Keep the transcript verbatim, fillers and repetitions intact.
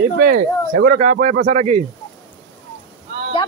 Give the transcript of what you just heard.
Felipe, ¿seguro que va a poder pasar aquí? Ya.